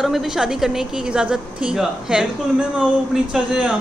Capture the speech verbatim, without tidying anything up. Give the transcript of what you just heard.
में भी शादी करने की इजाज़त थी? है? बिल्कुल मैम, वो अपनी इच्छा से।